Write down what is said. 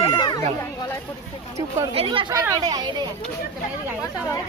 চুপ কর।